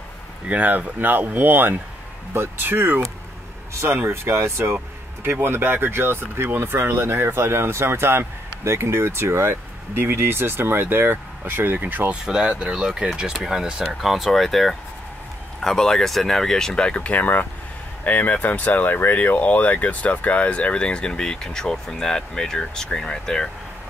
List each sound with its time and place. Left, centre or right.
0.5 s speech: right
5.2 s speech: right
12.1 s speech: centre
14.0 s speech: centre